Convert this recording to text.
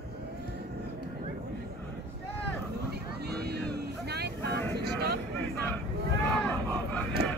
Nein, warte, stopp.